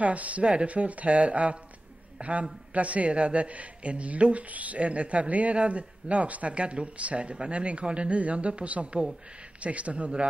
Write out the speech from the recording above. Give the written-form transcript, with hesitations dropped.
Pass värdefullt här att han placerade en lots, en etablerad lagstadgad lots här. Det var nämligen Karl IX som på 1600.